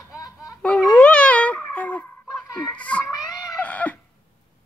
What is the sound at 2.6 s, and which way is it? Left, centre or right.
Speech, left.